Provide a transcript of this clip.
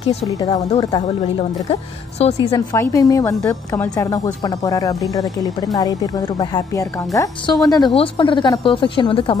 சொல்லிட்டதா வந்து ஒரு தகவல் வெளியில் வந்திருக்கு. ஸோ சீசன் 5 வந்து கமல் சார் தான் ஹோஸ்ட் பண்ண போறாரு அப்படின்றத கேள்விப்பட்டு நிறைய பேர் வந்து ரொம்ப ஹாப்பியாக இருக்காங்க. ஸோ வந்து அந்த ஹோஸ்ட் பண்ணுறதுக்கான பெர்ஃபெக்ஷன் வந்து கமல்